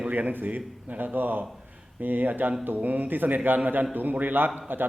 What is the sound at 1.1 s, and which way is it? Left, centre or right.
A man's voice, right.